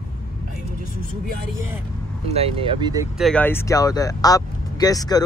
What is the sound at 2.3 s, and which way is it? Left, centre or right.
Speech, centre.